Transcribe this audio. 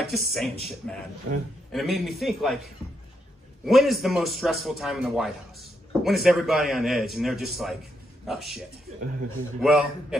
Just saying shit, man. And it made me think, like, when is the most stressful time in the White House? When is everybody on edge and they're just like, oh shit. Well,